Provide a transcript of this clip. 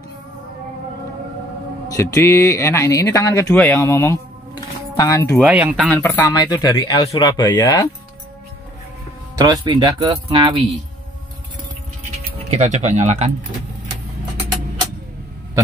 Jadi enak ini. Ini tangan kedua ya ngomong-ngomong. Tangan dua, yang tangan pertama itu dari L Surabaya, terus pindah ke Ngawi. Kita coba nyalakan.